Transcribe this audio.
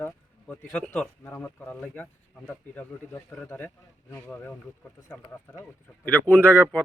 অতি সত্বর মেরামত করার লাগিয়া আমরা পিডাব্লিউডি দপ্তরের দ্বারা বিনম্রভাবে অনুরোধ করতেছি, আমরা রাস্তাটা অতি সত্বর। এটা কোন জায়গায়?